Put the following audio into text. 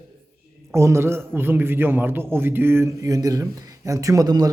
Onları uzun bir videom vardı. O videoyu gönderirim. Yani tüm adımları.